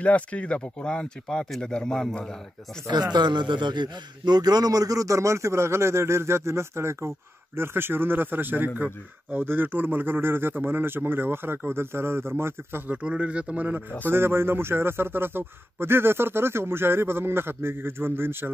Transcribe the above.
لاس کېږده په قرآن چې پاتې له درمان نه ده. کستانه ده دغې. نو ګرانو ملګرو، درمان صاحب راغلی دی، ډېر زیات یې نه ستړی کوو، ډېر ښه شعرونه را سره شریک کړ او د دې ټولو ملګرو ډېره زیاته مننه چې موږ له وخت راکړ دلته راغله. درمان صاحب، تاسو د ټولو ډېره زیاته مننه. په دې ځای باندې دا مشاعره سرته رسو، په دې ځای سرته رسي، خو مشاعرې به زموږ نه ختمېږي که ژوند ان شاء.